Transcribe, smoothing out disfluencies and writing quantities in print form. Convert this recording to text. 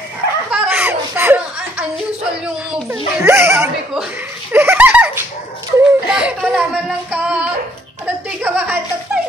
Parang unusual yung movement, sabi ko. Bakit wala man lang ka? Adatay ka ba kahit tatay?